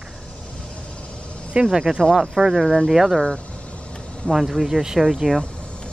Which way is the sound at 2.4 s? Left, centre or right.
Centre.